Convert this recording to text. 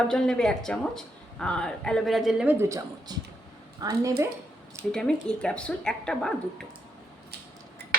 জল নেবে 1 চামচ, আর aloe vera gel নেবে 2 চামচ, আর নেবে vitamin E capsule একটা বা দুটো।